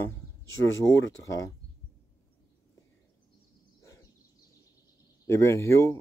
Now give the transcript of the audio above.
Zoals horen te gaan. Ik ben heel